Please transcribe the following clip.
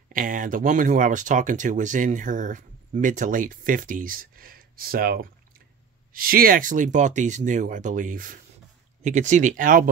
And the woman who I was talking to was in her mid to late 50s. So she actually bought these new, I believe. You can see the album.